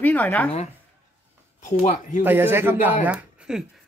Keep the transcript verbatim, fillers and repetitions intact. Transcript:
พี่หน่อยนะ นะ ทัวฮิว แต่อย่าใช้คำหยาบนะ